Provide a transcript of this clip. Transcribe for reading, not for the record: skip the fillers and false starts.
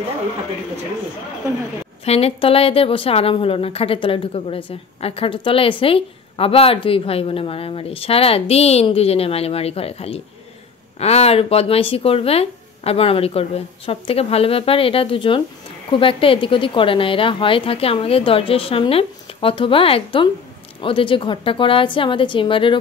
ফ্যানের তলায় এদের বসে আরাম হলো না, খাটের তলায় ঢুকে পড়েছে। আর খাটের তলায় এসেই আবার দুই ভাই বোনে মারামারি, সারা দিন দুজনে মারামারি করে খালি, আর বদমাইশি করবে আর মারামারি করবে। সব থেকে ভালো ব্যাপার, এরা দুজন খুব একটা এদিক ওদিক করে না, এরা হয় থাকে আমাদের দরজার সামনে অথবা একদম ওদের যে ঘরটা করা আছে আমাদের চেম্বারের।